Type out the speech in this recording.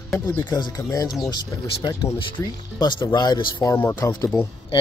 Simply because it commands more respect on the street, plus the ride is far more comfortable.